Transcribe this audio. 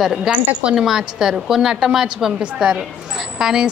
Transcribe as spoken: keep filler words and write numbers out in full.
గంటకు కొన్ని మార్చుతారు, కొన్ని అట్ట మార్చి పంపిస్తారు. కానీ.